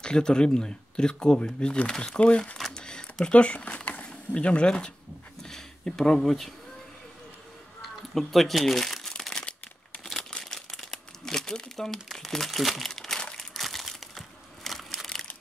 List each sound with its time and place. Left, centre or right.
0.0 s speech: centre
2.5 s a sound: centre
5.4 s speech: centre
7.8 s crumpling: centre
9.3 s crumpling: centre
10.9 s speech: centre
13.4 s a sound: centre